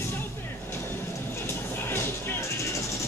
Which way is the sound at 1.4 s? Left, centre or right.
Left.